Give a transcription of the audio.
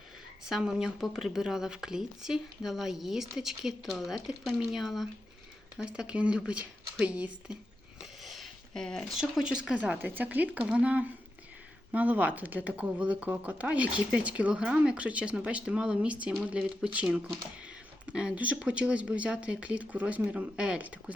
Саме в нього поприбирала в клітці, дала їсточки, туалетик поміняла. Ось так він любить поїсти. Що хочу сказати, ця клітка, вона маловата для такого великого кота, який 5 кг, якщо чесно, бачите, мало місця йому для відпочинку. Дуже б хотілося б взяти клітку розміром L, таку.